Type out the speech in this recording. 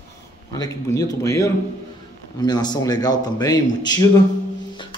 Olha que bonito o banheiro. Iluminação legal também, embutida.